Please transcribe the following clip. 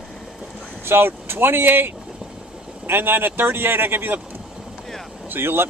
So 28, and then at 38 I give you the... Yeah. So you'll let